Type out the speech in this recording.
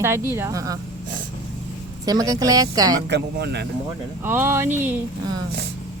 Tadi lah. Ha. Semakan kelayakan. Makan permohonan. Permohonan lah. Oh, ni. Ha.